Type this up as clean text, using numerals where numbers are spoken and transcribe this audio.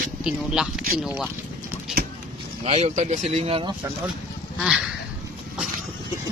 Tinula, tinuwa. Ngayon tayo silingan, no? Kanon. Ah.